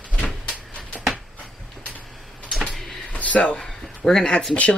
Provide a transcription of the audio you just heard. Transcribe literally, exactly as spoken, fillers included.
So we're gonna add some chili.